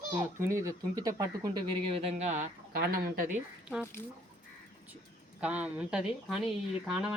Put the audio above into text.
తుంపితే పట్టుకుంటే విరిగే విధంగా కాండం ఉంటుంది. కానీ ఈ కాండం.